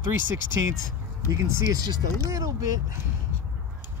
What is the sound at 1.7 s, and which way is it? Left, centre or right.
Speech, right.